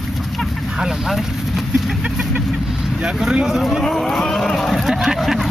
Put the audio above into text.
A la madre. Ya corren los zombies.